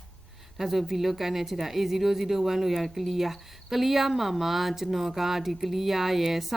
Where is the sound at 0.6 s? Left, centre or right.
Centre.